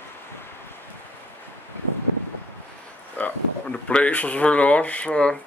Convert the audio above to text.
Ja, men det blæser selvfølgelig også, så.